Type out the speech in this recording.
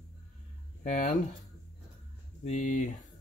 And the